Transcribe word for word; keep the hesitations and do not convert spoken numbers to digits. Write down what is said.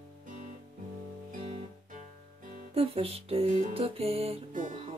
Den første ut var Per, og han.